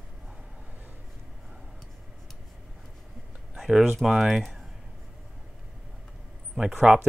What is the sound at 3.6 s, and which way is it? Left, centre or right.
Speech, centre.